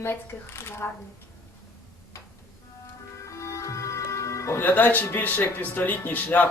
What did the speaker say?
Німецьких загарбників. Оглядаючи більше як півстолітній шлях.